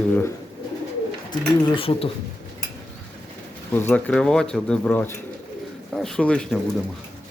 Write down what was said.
Тоді вже що то позакривати, одебрати. А що лишнє будемо.